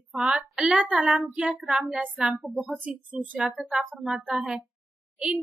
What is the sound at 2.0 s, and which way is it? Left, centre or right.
A woman's voice, right.